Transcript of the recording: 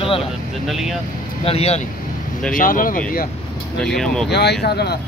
تے نلیاں؟ نلیاں نہیں۔ نلیاں مک گئیاں۔ نلیاں مک گئیاں۔